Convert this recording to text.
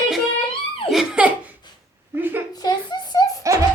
Sessiz ses. Evet.